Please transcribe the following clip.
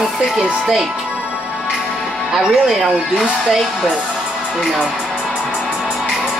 Thicken steak. I really don't do steak, but you know.